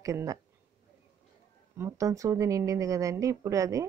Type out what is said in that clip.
కింద మొత్తం సూది నిండింది కదండి. ఇప్పుడు అది.